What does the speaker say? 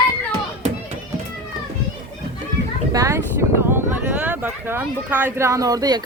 Ben şimdi onları bakın bu kaydırağın orada.